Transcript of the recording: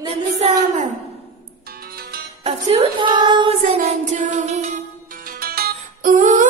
In the summer of 2002. Ooh.